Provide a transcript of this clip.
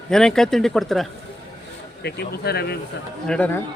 ಏನೇನು ಕೈ ತಿಂಡಿ ಕೊಡ್ತೀರಾ? ಚಕ್ಕಿ ಬೂಸ, ರವೆ ಬೂಸ. ಎರಡನ?